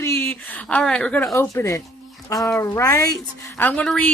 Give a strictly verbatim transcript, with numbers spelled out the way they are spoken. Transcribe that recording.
All right, we're gonna open it. All right, I'm gonna read.